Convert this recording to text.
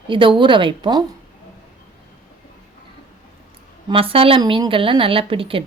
இதை ஊற வைப்போம். மசாலா மீன்கள்லாம் நல்லா பிடிக்கட்டும்.